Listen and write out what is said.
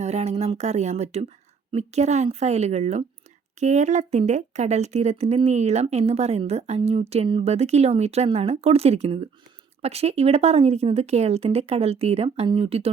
അവരാണെങ്കിൽ നമുക്കറിയാൻ പറ്റും, മിക്ക റാങ്ക് ഫയലുകളിലും കേരളത്തിന്റെ കടൽ തീരത്തിന്റെ നീളം എന്ന് പറയുന്നത് 580 കിലോമീറ്റർ എന്നാണ് കൊടുത്തിരിക്കുന്നത്. പക്ഷേ ഇവിടെ പറഞ്ഞിരിക്കുന്നത് കേരളത്തിന്റെ കടൽ തീരം 500.